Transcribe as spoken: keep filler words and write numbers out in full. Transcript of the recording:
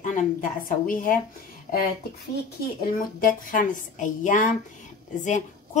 أنا بدي أسويها آه تكفيكي لمدة خمس أيام. زين.